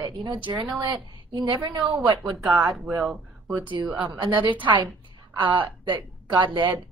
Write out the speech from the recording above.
You know, journal it. You never know what God will do. Another time that God led